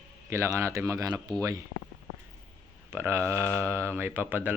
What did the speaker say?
Kailangan natin maghanap buhay para may papadala.